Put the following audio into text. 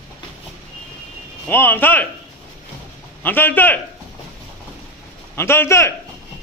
Come on, Antai! Antai, Antai! Antai, Antai!